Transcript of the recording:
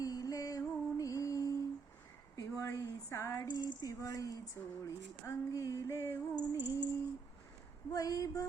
लेहुनी, पिवळी साडी पिवळी चोळी अंगी लेहुनी, वैभव.